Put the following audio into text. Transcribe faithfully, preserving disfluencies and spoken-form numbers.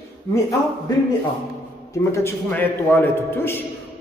مئة بالمئة. كما كتشوفوا معايا ال toilette وال douche.